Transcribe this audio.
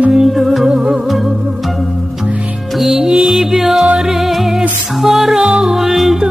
이별의 서러움도.